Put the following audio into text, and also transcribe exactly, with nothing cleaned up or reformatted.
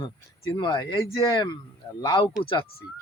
চিন্ময়, এই যে উম, লাউ কুচাচ্ছি।